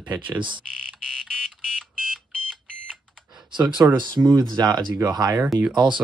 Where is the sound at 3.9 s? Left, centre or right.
Right.